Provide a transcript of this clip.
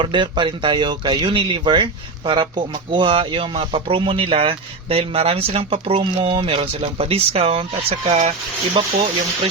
Order pa rin tayo kay Unilever para po makuha yung mga pa-promo nila dahil marami silang pa-promo, meron silang pa-discount at saka iba po yung presyo.